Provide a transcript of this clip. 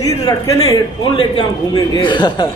Lead रखे नहीं, headphone लेके हम घूमेंगे।